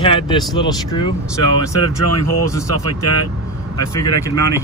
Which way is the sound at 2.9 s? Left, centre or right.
Left.